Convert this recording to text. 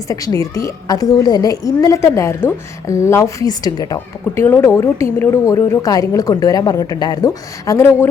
Section ഇരുത്തി. അതുപോലെ തന്നെ ഇന്നലെ തന്നെ ആയിരുന്നു ലവ് ഫീസ്റ്റും കേട്ടോ. അപ്പോൾ കുട്ടികളോട് ഓരോ ടീമിനോടും ഓരോരോ കാര്യങ്ങൾ കൊണ്ടുവരാൻ പറഞ്ഞിട്ടുണ്ടായിരുന്നു. അങ്ങനെ ഓരോ